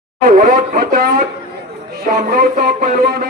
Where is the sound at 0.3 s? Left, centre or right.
Right.